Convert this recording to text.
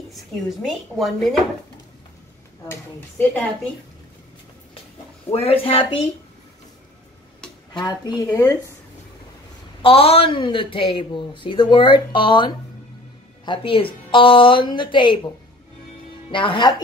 Excuse me, 1 minute. Okay, sit, Happy. Where's Happy? Happy is on the table. See the word on? Happy is on the table. Now, Happy.